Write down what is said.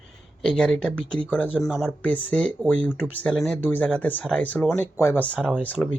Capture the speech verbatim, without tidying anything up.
এই গাড়িটা বিক্রি করার জন্য আমার পেজে ও ইউটিউব চ্যানেলে দুই জায়গাতে ছাড়া হয়েছিল, অনেক কয়বার ছাড়া হয়েছিল।